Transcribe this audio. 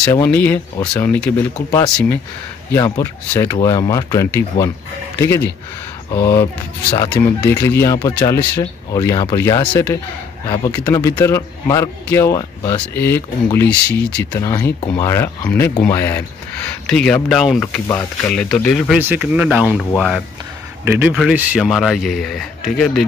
7E है और 7E के बिल्कुल पास ही में यहाँ पर सेट हुआ है हमारा 21, ठीक है जी। और साथ ही में देख लीजिए यहाँ पर 40 है और यहाँ पर यह सेट है। यहाँ पर कितना भीतर मार्क किया हुआ है, बस एक उंगली सी जितना ही घुमाया हमने घुमाया है, ठीक है। अब डाउन की बात कर ले तो डेडी फिनिश से कितना डाउन हुआ है, डेडी फिनिश हमारा ये है, ठीक है।